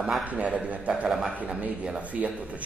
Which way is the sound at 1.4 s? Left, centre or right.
Right.